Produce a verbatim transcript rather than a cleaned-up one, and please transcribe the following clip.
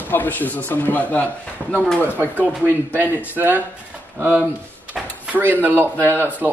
Publishers or something like that. A number of works by Godwin Bennett there. Um, three in the lot there, that's lot.